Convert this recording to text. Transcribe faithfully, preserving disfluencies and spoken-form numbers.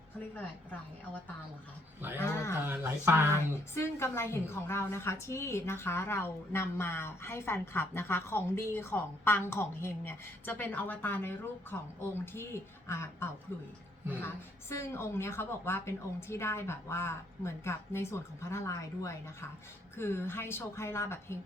เขาเรียกอะไรหลายอวตารเหรอคะ หลายอวตารหลายปาง ใช่ซึ่งกำไลหินของเรานะคะที่นะคะเรานำมาให้แฟนคลับนะคะ ของดีของปังของเฮงเนี่ยจะเป็นอวตารในรูปขององค์ที่อ่าเป่าขลุ่ยนะคะ ซึ่งองค์เนี้ยเขาบอกว่าเป็นองค์ที่ได้แบบว่าเหมือนกับในส่วนของพระนารายณ์ด้วยนะคะ คือให้โชคให้ลาภแบบเฮง